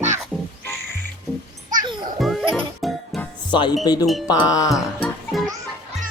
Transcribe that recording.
ใส่ไปดูปลา